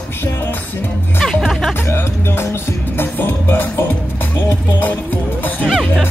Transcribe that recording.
Shall I sing? I'm gonna sing 4 by 4, 4 4 the 4.